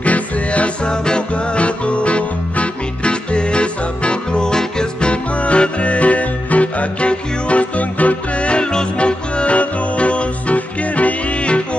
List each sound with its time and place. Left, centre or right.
0.0 s music: left
0.8 s music: left
5.1 s music: left